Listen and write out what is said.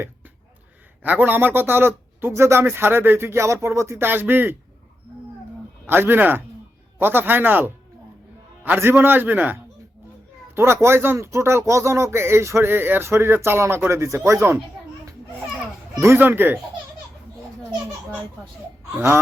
এখন আমার কথা হলো, তোকে যদি আমি ছাড়ে দেই, তুই কি আবার পরবর্তীতে আসবি? আসবি না? কথা ফাইনাল? আর জীবনও আসবি না? তোরা কয়জন টোটাল, কজন ওকে এই এর শরীরে চালনা করে দিচ্ছে? কয়জন? দুইজনকে। দুজনে বাড়ির পাশে।